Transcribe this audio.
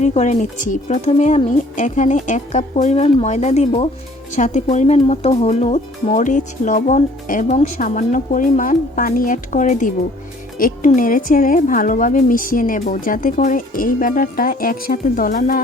করে নিচ্ছি। প্রথমে আমি এখানে 1 কাপ পরিমাণ ময়দা দিব, সাথে পরিমাণ মতো হলুদ, মরিচ, লবণ এবং সামান্য পরিমাণ পানি অ্যাড করে দিব। একটু নেড়েচেড়ে ভালোভাবে মিশিয়ে নেব যাতে করে এই ব্যাটারটা একসাথে দলা না।